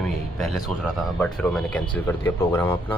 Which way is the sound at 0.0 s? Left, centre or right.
Centre.